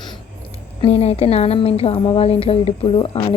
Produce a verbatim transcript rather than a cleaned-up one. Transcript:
నేనైతే నానమ్మ ఇంట్లో, అమ్మ వాళ్ళ ఇంట్లో ఇడుపులు.